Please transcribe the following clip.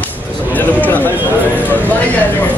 Mucho la salsa.